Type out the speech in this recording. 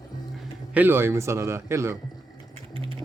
Hello, Ayumi Sanada. Hello.